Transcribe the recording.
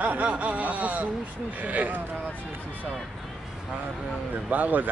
მახოს რო უსმენ შენ რაღაცებს ისა არ. მახოს.